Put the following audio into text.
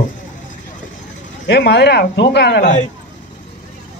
ஏ Mathura தூங்காதல.